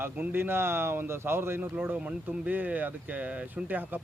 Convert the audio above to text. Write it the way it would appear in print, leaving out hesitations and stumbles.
ಆ ಗುಂಡಿನ ಒಂದು 1500 ಲೋಡು ಮಣ್ಣು ತುಂಬಿ ಅದಕ್ಕೆ ಶುಂಠಿ ಹಾಕೋ.